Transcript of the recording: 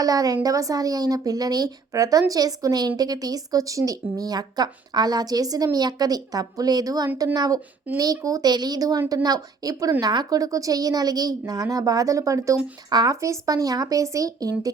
అలా రెండవసారి అయిన పిల్లని వ్రతం చేసుకునే ఇంటికి తీసుకొచ్చింది మీ అక్క. అలా చేసిన మీ అక్కది తప్పు లేదు అంటున్నావు, నీకు తెలీదు అంటున్నావు. ఇప్పుడు నా కొడుకు చెయ్యి నలిగి నానా బాధలు పడుతూ ఆఫీస్ పని ఆపేసి ఇంటికి.